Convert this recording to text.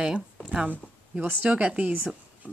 You will still get these.